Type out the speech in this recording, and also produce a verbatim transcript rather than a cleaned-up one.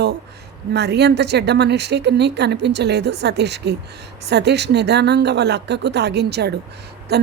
మరీ అంత చెడ్డ మనిషిని కనిపించలేదు సతీష్కి. సతీష్ నిదానంగా వాళ్ళ అక్కకు తాగించాడు. తను.